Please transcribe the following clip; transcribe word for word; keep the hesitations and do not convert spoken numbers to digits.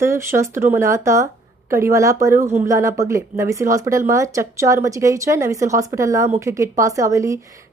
શસ્ત્રો મનાતા કડીવાલા પર હુમલાના પગલે નવી સિવિલ હોસ્પિટલમાં ચકચાર મચી ગઈ છે. નવી સિવિલ હોસ્પિટલના મુખ્ય ગેટ પાસે આવેલી.